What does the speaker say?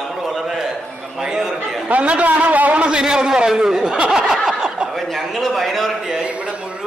നമ്മൾ വളരെ മൈനോറിറ്റിയാണ്. എന്നിട്ടാണ് ബാബുണ്ണ സീനിയർ എന്ന് പറയുന്നത്. അപ്പൊ ഞങ്ങള് മൈനോറിറ്റിയായി ഇവിടെ മുഴുവൻ.